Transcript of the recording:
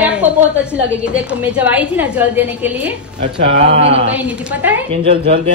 आपको बहुत अच्छी लगेगी। देखो मैं जब आई थी ना जल देने के लिए, अच्छा मैंने पहनी थी, पता है? किंजल जल।